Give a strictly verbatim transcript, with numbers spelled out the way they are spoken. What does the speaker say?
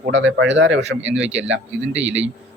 കൂടാതെ പഴുതാര വിഷം എന്നിവയ്ക്കെല്ലാം ഇതിൻ്റെ ഇലയും.